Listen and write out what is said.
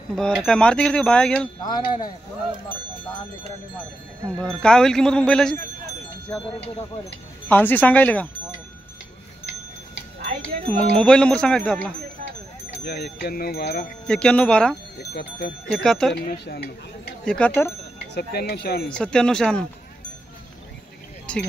बरं, काय मारते गिरते बाया गेल? नाही नाही नाही, कोणाला मारत नाही, लहान लेकरांनी मारत. बरं, काय होईल किंमत मग बैलाची? 80,000 रुपये दाखवायला. 80 सांगायले का? मग मोबाईल नंबर सांगा एकदा आपला. 9112. 9112. 71. 71. 97 96. 71. 97 96. 97 96. ठीक आहे.